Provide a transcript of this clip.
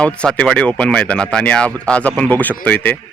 आहोत सातेवाडी ओपन मैदानात आणि आज आपण बघू शकतो इथे.